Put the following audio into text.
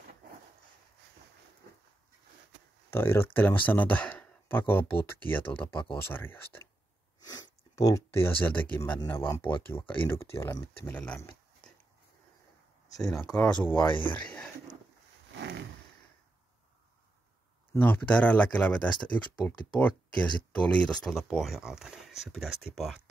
Tää on irrottelemassa noita pakoputkia tuolta pakosarjoista. Pulttia sieltäkin männää vaan poikki, vaikka induktiolämmittimellä lämmittää. Siinä on kaasuvaijeri. No, pitää rälläkällä vetää sitä yksi pultti poikki ja sitten tuo liitos tuolta pohja-alta, niin se pitäisi tipahtaa.